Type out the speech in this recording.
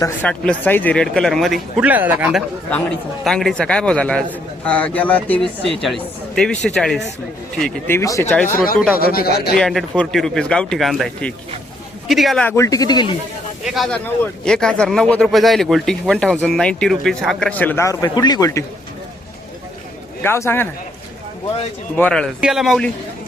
60+ size आहे, red colour मध्ये. कुठला दादा कांदा? तांगडीचा. तांगडीचा. काय भाव झाला आज? हा गेला 2340. 2340. ठीक आहे, 2340 रुपये, ₹2340. गावठी कांदा आहे. ठीक आहे. किती गेला गोल्टी? किती गेली? 1090. 1090 रुपये जायली गोल्टी, ₹1090. 1100ला 10 रुपये. कुठली गोल्टी? गाव सांगा ना. बोराळ. गेला माऊली?